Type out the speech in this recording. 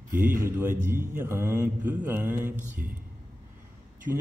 Et je dois dire un peu inquiet. Tu ne